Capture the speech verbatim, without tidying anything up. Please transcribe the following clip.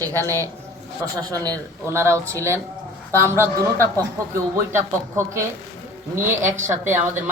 সেখানে প্রশাসনের ওনারাও ছিলেন। তো আমরা দুটোটা পক্ষকে, উভয়টা পক্ষকে নিয়ে একসাথে আমাদের।